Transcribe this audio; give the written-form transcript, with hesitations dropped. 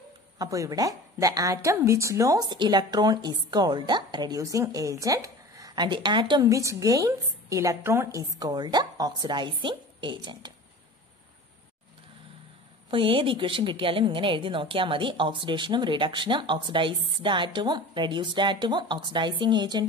അപ്പോൾ ഇവിടെ the atom which lose electron is called reducing agent and the atom which gains electron is called oxidising agent. അപ്പോൾ ഏത് equation കിട്ടിയാലും ഇങ്ങനെ എഴുതി നോക്കിയാൽ മതി. ഓക്സിഡേഷനും റിഡക്ഷനും, ഓക്സിഡൈസ്ഡ് ആറ്റവും റെഡ്യൂസ്ഡ് ആറ്റവും, ഓക്സിഡൈസിങ് ഏജന്റും.